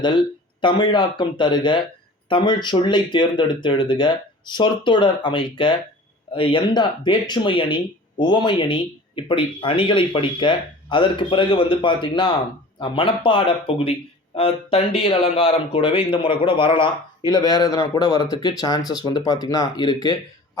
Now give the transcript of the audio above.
தமிழாக்கம் தருக, தமிழ் சொல்லை தேர்ந்தெடுத்து எழுதுக, சொற்தொடர் அமைக்க, எந்த வேற்றுமை அணி, உவமை அணி, இப்படி அணிகளை படிக்க. அதற்கு பிறகு வந்து பார்த்திங்கன்னா மனப்பாட பகுதி, தண்டியல் அலங்காரம் கூடவே இந்த முறை கூட வரலாம், இல்லை வேறு எதனா கூட வரத்துக்கு சான்சஸ் வந்து பார்த்திங்கன்னா இருக்குது.